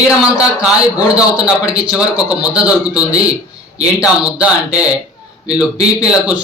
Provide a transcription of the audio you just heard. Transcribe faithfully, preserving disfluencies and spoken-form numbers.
శరీరం అంతా కాలి బూడిదవుతున్నప్పటికీ చివరికి ఒక ముద్ద దొరుకుతుంది. ఏంటా ముద్ద అంటే వీళ్ళు బీపీలకు.